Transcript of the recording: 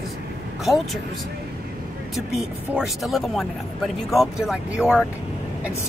Cultures to be forced to live with one another. But if you go up to like New York and